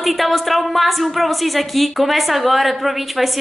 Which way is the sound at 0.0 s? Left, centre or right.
Centre.